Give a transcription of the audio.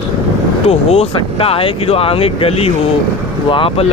तो हो सकता है कि जो आगे गली हो वहाँ पर।